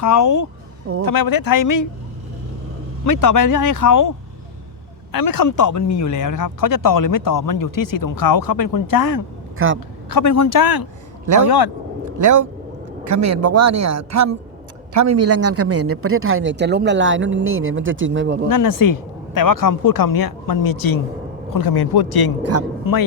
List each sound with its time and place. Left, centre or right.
0.0 s speech: left
3.1 s speech: left
5.1 s speech: left
9.6 s a man's voice: right
10.1 s speech: left
12.2 s a man's voice: right
18.4 s speech: left